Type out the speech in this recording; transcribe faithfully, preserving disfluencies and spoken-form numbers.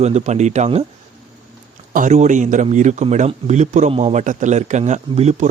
வந்து பண்ணிட்டாங்க. அறுவடை இயந்திரம் இருக்கும் இடம் விழுப்புரம் மாவட்டத்தில் இருக்கங்க. விழுப்புரம்.